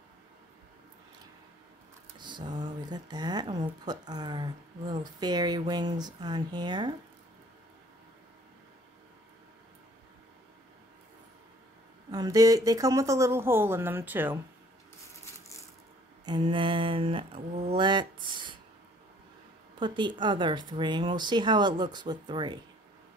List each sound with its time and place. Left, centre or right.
2.1 s a sound: centre
2.6 s speech: centre
12.1 s speech: centre
16.3 s mantra: centre
19.8 s speech: centre